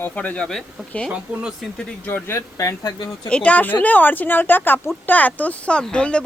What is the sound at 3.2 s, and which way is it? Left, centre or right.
Speech, centre.